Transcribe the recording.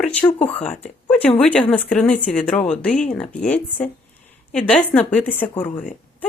Причілку хати, потім витягне з криниці відро води, нап'ється і дасть напитися корові.